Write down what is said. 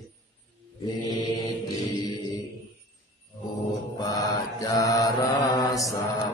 Pīti upacāra